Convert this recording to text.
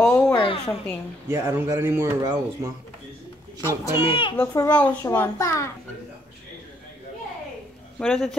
Or something. Yeah, I don't got any more Raoul's, Ma. Look for Raoul's, Siobhan. What does it say?